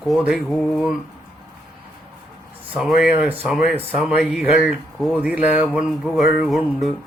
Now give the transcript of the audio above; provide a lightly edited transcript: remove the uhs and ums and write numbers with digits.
கோதை கூவும் சமயிகள் கோதில வன்புகழ் கொண்டு.